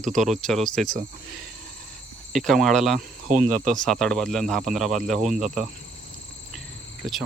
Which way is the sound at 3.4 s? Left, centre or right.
Right.